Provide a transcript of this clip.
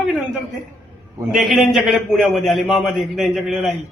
नंतर ते ढेकड्यांच्याकडे पुण्यामध्ये आले, मामा ढेकड्यांच्याकडे राहिले.